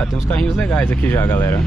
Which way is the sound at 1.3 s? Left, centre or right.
Left.